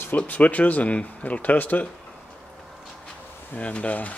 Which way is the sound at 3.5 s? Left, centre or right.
Left.